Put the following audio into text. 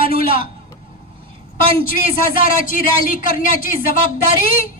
25,000ची rally करण्याची जबाबदारी.